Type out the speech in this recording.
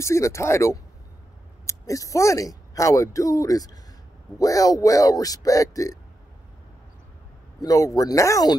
See the title, it's funny how a dude is well respected, you know, renowned.